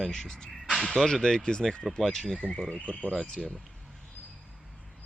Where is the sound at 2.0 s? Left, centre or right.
Centre.